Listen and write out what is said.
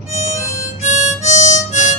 (no speech)